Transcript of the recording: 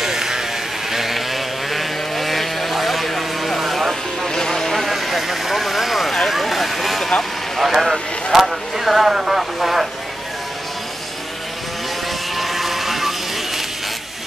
Gaat het iedereen.